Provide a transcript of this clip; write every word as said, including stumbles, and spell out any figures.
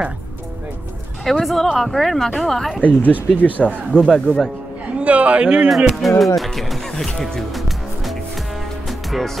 It was a little awkward, I'm not gonna lie. Hey, you just speed yourself. Go back, go back. No, I knew you were gonna do this. I can't. I can't do it. Feels.